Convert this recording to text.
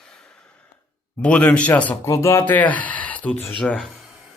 Будемо зараз обкладати. Тут вже.